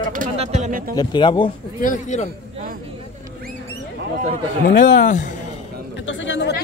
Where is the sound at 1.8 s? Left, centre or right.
Left.